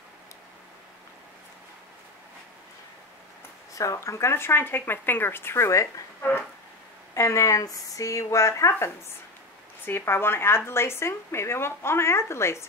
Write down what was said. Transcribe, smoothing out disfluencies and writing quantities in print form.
So I'm going to try and take my finger through it and then see what happens. See if I want to add the lacing. Maybe I won't want to add the lacing.